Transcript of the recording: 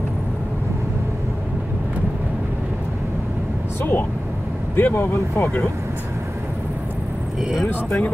Så, det var väl Fagerhult. Nu stänger vi.